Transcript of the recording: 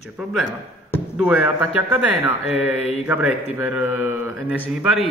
C'è problema. Due attacchi a catena e i capretti per ennesimi pari.